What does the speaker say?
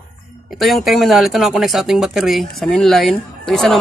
Ito yung terminal, ito na connect sa ating battery, sa main line. Ito isa.